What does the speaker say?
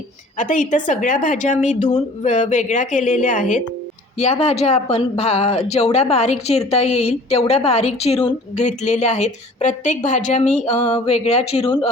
आता इथं सगळ्या भाज्या मी धुवून वेगळ्या केलेल्या आहेत. या भाज्या आपण जेवढ्या बारीक चिरता येईल तेवढ्या बारीक चिरून घेतलेल्या आहेत. प्रत्येक भाज्या मी वेगळ्या चिरून.